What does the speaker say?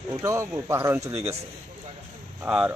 ওটাও পাহাড় অঞ্চলে গেছে। আর।